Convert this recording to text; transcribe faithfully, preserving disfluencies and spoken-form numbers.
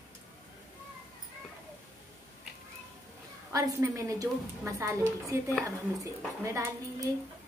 और इसमें मैंने जो मसाले पीसे थे अब हम इसे उसमें डाल लेंगे।